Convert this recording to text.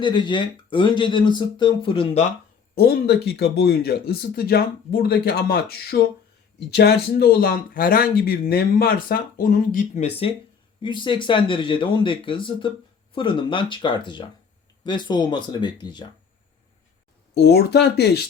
Derece önceden ısıttığım fırında 10 dakika boyunca ısıtacağım. Buradaki amaç şu: İçerisinde olan herhangi bir nem varsa onun gitmesi. 180 derecede 10 dakika ısıtıp fırınımdan çıkartacağım ve soğumasını bekleyeceğim. Orta ateş.